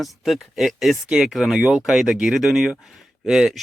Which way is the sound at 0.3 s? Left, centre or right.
Centre.